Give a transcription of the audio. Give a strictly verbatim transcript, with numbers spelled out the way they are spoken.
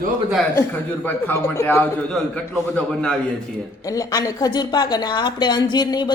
જો બધા ખજૂર પાક ખાવા માટે આવજો. જો કેટલો બધો બનાવીએ છીએ. એટલે આને ખજૂર પાક અને આ આપણે અંજીર ને એ.